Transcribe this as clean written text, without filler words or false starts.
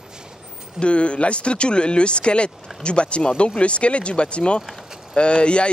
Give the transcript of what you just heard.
De la structure, le squelette du bâtiment. Donc le squelette du bâtiment, il y a